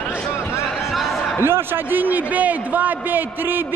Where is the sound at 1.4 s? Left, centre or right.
Right.